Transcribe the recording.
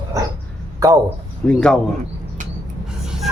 เก้า วิ่งเก้าอะ